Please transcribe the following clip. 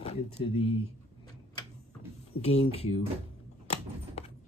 Into the GameCube.